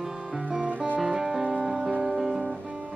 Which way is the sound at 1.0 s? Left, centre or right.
Centre.